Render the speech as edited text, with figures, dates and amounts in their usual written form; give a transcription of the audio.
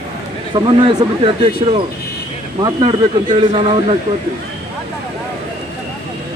ಸಮನ್ವಯ ಸಮಿತಿ ಅಧ್ಯಕ್ಷರು ಮಾತನಾಡಬೇಕು ಅಂತೇಳಿ ನಾನು ಅವ್ರನ್ನ ಕೋರ್ತೀನಿ.